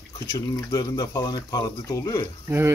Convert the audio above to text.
Kıçının üzerinde falan hep parazit oluyor ya. Evet.